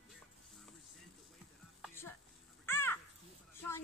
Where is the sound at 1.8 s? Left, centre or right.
Centre.